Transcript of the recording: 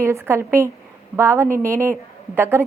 కలిపి బావని నేనే దగ్గర.